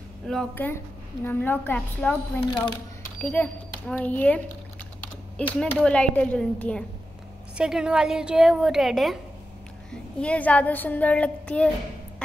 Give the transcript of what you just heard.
Lock है, num lock, caps lock, win lock, ठीक है। और ये इसमें दो लाइटें जलती हैं। सेकंड वाली जो है वो रेड है, ये ज़्यादा सुंदर लगती है।